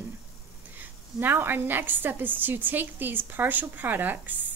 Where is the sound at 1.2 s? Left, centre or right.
Right.